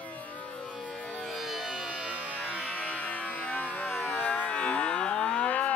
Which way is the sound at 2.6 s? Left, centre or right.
Left.